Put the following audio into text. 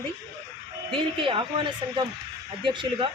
దీనికి ఆహ్వాన సంఘం అధ్యక్షులుగా.